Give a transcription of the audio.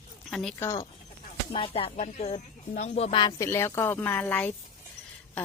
อันนี้ก็ มาจากวันเกิดน้องบัวบานเสร็จแล้วก็มาไลฟ์